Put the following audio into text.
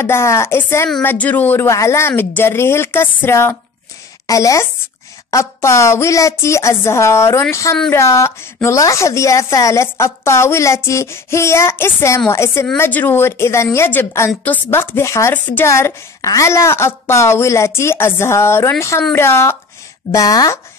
بعدها اسم مجرور وعلامة جره الكسرة. ألف، الطاولة أزهار حمراء. نلاحظ يا ثالث الطاولة هي اسم واسم مجرور، إذا يجب أن تسبق بحرف جر. على الطاولة أزهار حمراء. باء.